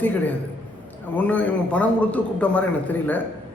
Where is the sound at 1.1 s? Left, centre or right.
Centre.